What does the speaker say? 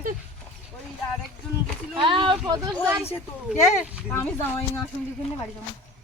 ওই আরেকজন গেছিল। হ্যাঁ, প্রদোষ। আমি জামাই না সঙ্গে বাড়ি যাবো।